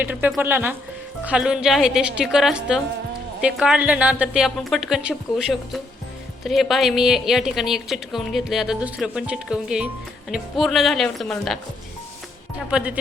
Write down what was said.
Glitter पेपरला ना खालून जे आहे ते स्टिकर असतं, ते काढलं ना तर ते आपण पटकन चिपकवू शकतो. तर हे पहा, मी या ठिकाणी एक चिटकवून घेतलं, आता दुसरं पण चिटकवून घेईन आणि पूर्ण झाल्यावर तुम्हाला दाखवते. या पद्धतीने.